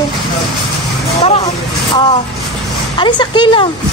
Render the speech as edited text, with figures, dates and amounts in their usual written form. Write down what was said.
Tara. Oh. Ari sa kila.